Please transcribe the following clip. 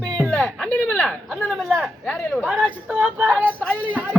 இல்ல. அண்ணனும் இல்ல. அண்ணனும் இல்ல. வேற என்ன? வாடா சித்தவாப்பா. தாயில யாரு?